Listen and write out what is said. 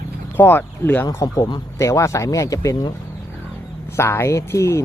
พ่อเหลืองของผม แต่ว่าสายแม่จะเป็น สายที่